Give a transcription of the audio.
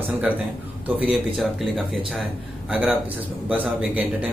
पसंद करते हैं तो फिर ये पिक्चर आपके लिए काफ़ी अच्छा है। अगर आप बस आप एक एंटरटेनमेंट।